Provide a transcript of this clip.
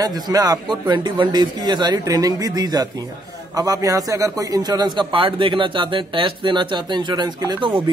जिसमें आपको 21 डेज की ये सारी ट्रेनिंग भी दी जाती है। अब आप यहाँ से अगर कोई इंश्योरेंस का पार्ट देखना चाहते हैं, टेस्ट देना चाहते हैं इंश्योरेंस के लिए, तो वो भी।